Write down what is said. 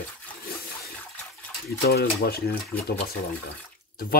I to jest właśnie gotowa solanka.